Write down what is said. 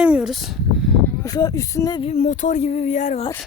Göremiyoruz. Şu an üstünde bir motor gibi bir yer var.